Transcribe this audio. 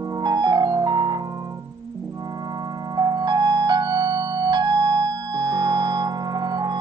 (no speech)